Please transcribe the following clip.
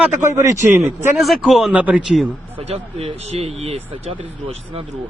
Такої причини. Це незаконна причина. Стаття ще є, стаття 32, частина 2.